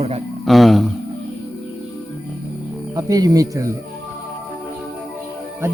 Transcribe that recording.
ആ. ആ പെരിമീറ്ററിൽ.